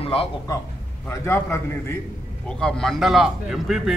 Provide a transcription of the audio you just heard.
ఒక ప్రజాప్రతినిధి, ఒక మండల ఎంపీపీ.